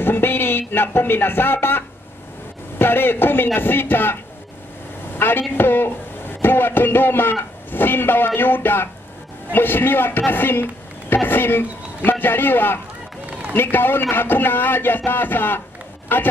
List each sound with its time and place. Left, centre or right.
0.0 s a man's voice: left
5.1 s a sound: left
5.6 s a man's voice: left